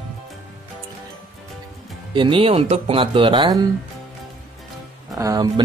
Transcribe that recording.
Ini untuk pengaturan.